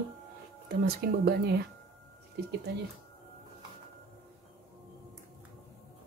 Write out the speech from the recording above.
Kita masukin bobanya ya, sedikit aja.